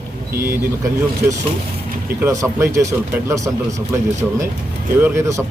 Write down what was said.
ఈ దీన్ని కన్జ్యూమ్ చేస్తూ ఇక్కడ సప్లై చేసేవాళ్ళు, పెడ్లర్స్ అంటారు, సప్లై చేసేవాళ్ళని ఎవరికైతే.